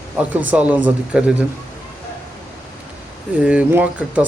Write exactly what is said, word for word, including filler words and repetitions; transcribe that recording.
Akıl sağlığınıza dikkat edin. E, muhakkak da